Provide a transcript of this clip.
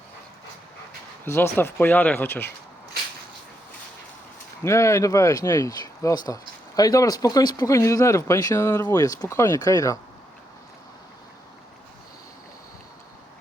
Zostaw pojarę chociaż. Nie, no weź, nie idź. Zostaw. Ej, dobra, spokojnie, spokojnie, nie denerwuj, pani się denerwuje. Spokojnie, Keira.